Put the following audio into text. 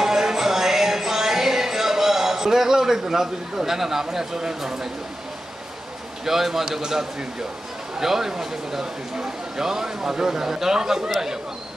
না, না, না, আমার আসলে ধরো নাই তো। জয় মা জগদ্ধাত্রীর জয়, জয় মা জগদ্ধাত্রীর জয়, জয় মা জগদ্ধাত্রীর। দাঁড়াও, কাকু, দাঁড়াই যাও।